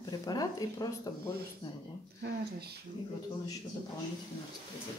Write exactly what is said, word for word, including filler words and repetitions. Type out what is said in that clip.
Препарат и просто болюсный вот. Хорошо. И вот он еще дополнительно распределяет.